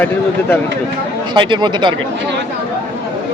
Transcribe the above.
60-এর মধ্যে টার্গেট। 60-এর মধ্যে টার্গেট।